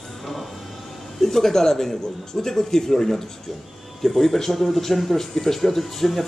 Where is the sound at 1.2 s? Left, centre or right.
Centre.